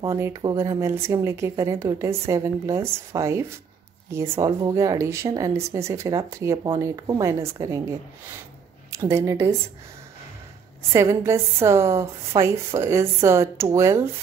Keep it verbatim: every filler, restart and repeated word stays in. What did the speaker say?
Upon eight को अगर हम एलसीएम लेके करें तो it is seven plus five ये सॉल्व हो गया एडिशन एंड इसमें से फिर आप three upon eight को माइनस करेंगे then it is seven plus five is twelve.